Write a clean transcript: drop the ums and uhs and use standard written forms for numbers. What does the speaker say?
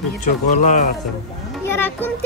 Cu ciocolată. Iar acum.